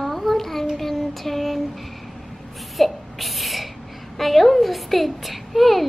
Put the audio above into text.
Old. I'm gonna turn 6. I almost did 10.